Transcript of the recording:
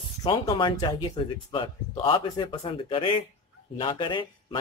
Strong command चाहिए physics पर। तो आप इसे पसंद करें ना करें।